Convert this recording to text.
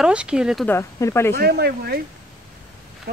Дорожке или туда? Или по лестнице? My way.